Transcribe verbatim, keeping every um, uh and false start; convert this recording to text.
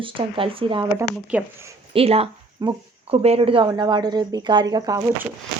అదృష్టం కలిసి రావటం ముఖ్యం. ఇలా ము కుబేరుడిగా ఉన్నవాడు రేపు బికారిగా కావచ్చు.